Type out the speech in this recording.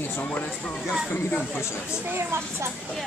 Snowboard Expo? You guys film me doing push-ups. Stay here and watch the.